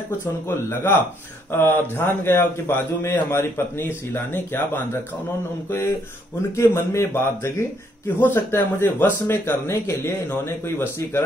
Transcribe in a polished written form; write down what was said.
कुछ उनको लगा, ध्यान गया कि बाजू में हमारी पत्नी शीला ने क्या बांध रखा। उन्होंने उनके मन में बात जगी कि हो सकता है मुझे वश में करने के लिए इन्होंने कोई वशीकरण।